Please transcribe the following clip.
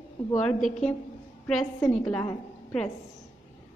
Word देखें, press से निकला है, प्रेस।